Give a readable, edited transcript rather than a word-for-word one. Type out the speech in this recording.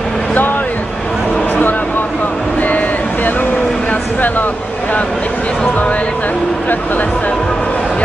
Darius som står där bakom. Det är PLO, vi har Strelok, vi har Nicky som står och är lite trött och ledsen. Vi